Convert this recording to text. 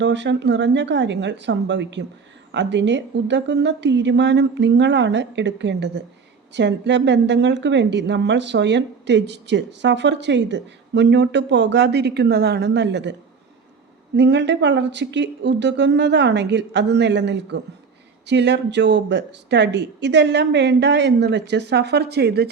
സന്തോഷം നിറഞ്ഞ കാര്യങ്ങൾ സംഭവിക്കും. അതിന് ഉതകുന്ന തീരുമാനം നിങ്ങളാണ് എടുക്കേണ്ടത്. ചില ബന്ധങ്ങൾക്ക് വേണ്ടി നമ്മൾ സ്വയം ത്യജിച്ച് സഫർ ചെയ്ത് മുന്നോട്ട് പോകാതിരിക്കുന്നതാണ് നല്ലത്. നിങ്ങളുടെ വളർച്ചയ്ക്ക് ഉതകുന്നതാണെങ്കിൽ അത് നിലനിൽക്കും. ചിലർ ജോബ്, സ്റ്റഡി ഇതെല്ലാം വേണ്ട എന്ന് വെച്ച് സഫർ ചെയ്ത്.